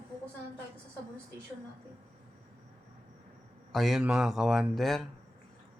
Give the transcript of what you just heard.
Focus na lang tayo sa sabon station natin. Ayun mga kawander.